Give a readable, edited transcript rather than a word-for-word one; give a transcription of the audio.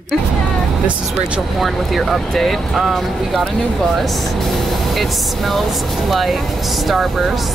This is Rachel Horn with your update. We got a new bus. It smells like Starburst.